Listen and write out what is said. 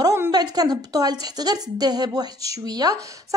من بعد كنهبطوها لتحت غير تذهب واحد شوية.